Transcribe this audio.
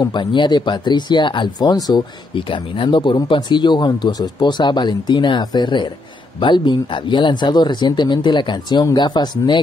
Compañía de Patricia Alfonso y caminando por un pasillo junto a su esposa Valentina Ferrer. Balvin había lanzado recientemente la canción Gafas Negras.